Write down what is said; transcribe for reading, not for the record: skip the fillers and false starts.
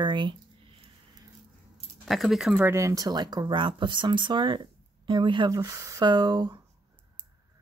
That could be converted into like a wrap of some sort. Here we have a faux.